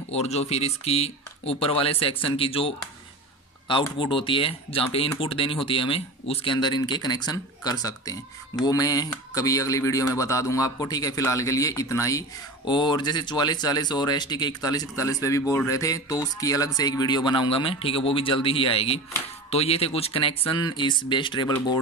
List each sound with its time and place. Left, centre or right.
0.1 s speech: centre